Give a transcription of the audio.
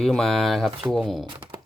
ซื้อมานะครับช่วง